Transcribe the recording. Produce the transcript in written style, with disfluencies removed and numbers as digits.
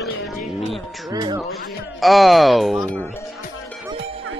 Me too. Oh.